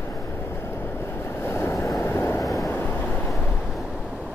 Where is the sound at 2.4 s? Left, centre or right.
Centre.